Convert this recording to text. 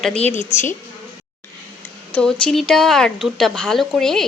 দিয়ে দিচ্ছি। তো চিনিটা আর দুধটা ভালো করে